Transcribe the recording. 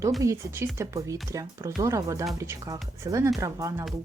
Подобається чисте повітря, прозора вода в річках, зелена трава на.